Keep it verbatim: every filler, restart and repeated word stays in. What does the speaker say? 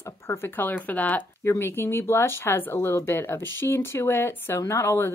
A perfect color for that. You're Making Me Blush has a little bit of a sheen to it, so not all of